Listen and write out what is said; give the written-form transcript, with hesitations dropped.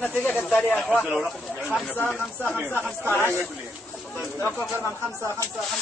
النتيجة كالتالي يا اخوان: 5 5 5 15. توكل كرمان 5 5.